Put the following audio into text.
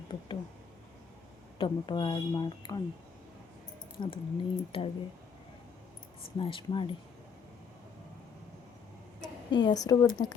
ಬಿಟ್ಟು tomato add ಮಾಡ್ಕೊಂಡು ಅದನ್ನು ನೀಟಾಗಿ ಸ್ಮ್ಯಾಶ್ ಮಾಡಿ. ಈ ಹಸಿರು ಬದನೆಕಾಯಿ.